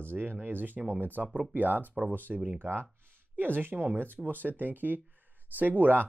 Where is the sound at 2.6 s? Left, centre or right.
Right.